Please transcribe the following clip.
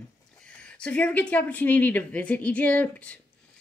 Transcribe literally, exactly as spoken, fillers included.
So if you ever get the opportunity to visit Egypt,